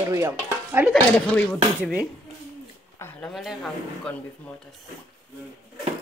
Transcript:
Ruyam waaye lu tax nga def ruy bu tuuti bi? Ah, dama lekkaangum corned beef moo tax.